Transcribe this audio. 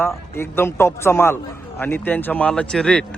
एकदम टॉपचा माल आणि त्यांच्या मालाचे रेट.